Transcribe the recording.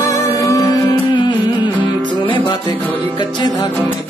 तूने बातें खोली कच्चे धागों में।